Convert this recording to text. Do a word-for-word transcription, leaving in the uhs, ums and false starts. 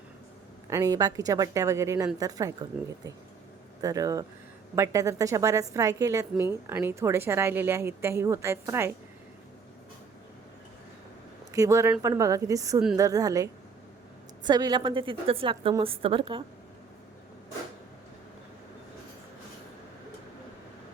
आणि बाकीच्या बट्ट्या वगैरे नंतर फ्राय करून घेते. तर बट्ट्या तर तशा बऱ्याच फ्राय केल्यात मी आणि थोड्याशा राहिलेल्या आहेत त्याही होत आहेत फ्राय. की वरण पण बघा किती सुंदर झाले, चवीला पण ते तितकंच लागतं मस्त बरं का.